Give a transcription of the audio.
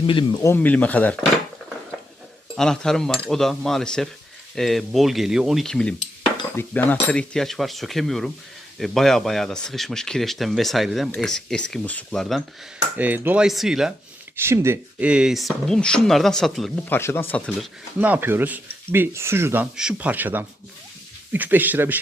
Milim mi? 10 milime kadar anahtarım var. O da maalesef bol geliyor. 12 milimlik bir anahtara ihtiyaç var. Sökemiyorum. Baya baya da sıkışmış kireçten vesaireden, eski musluklardan. Dolayısıyla şimdi şunlardan satılır. Bu parçadan satılır. Ne yapıyoruz? Bir sucudan, şu parçadan 3-5 lira bir şey.